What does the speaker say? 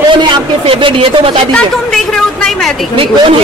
कौन है आपके फेवरेट, ये तो बता दीजिए। तुम देख रहे हो उतना ही मैं देख रही हूँ। कौन है?